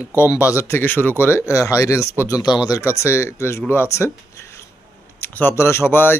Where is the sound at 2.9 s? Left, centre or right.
Left.